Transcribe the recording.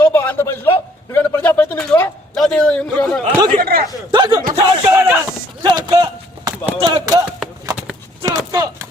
ఆంధ్రప్రదేశ్లో నువ్వేమైనా ప్రజాప్రతినిధివా లేకపోతే?